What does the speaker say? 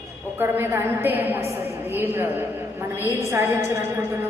ఒకరి మీద అంటే ఏమొస్తుంది? ఏం రాదు. మనం ఏది సాధించాలనుకుంటున్నామో.